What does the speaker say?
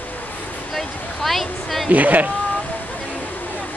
Loads of kites and Yeah.